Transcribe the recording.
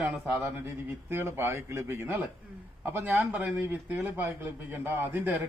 ആണ് സാധാരണ രീതി വിത്തുകൾ പാകി കിളിപ്പിക്കുന്നത് അല്ലേ? അപ്പൊ ഞാൻ പറയുന്നത് ഈ വിത്തുകൾ പാകി കിളിപ്പിക്കേണ്ട, അതിന്റെ.